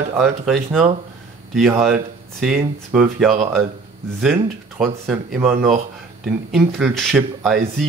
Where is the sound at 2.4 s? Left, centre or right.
Centre.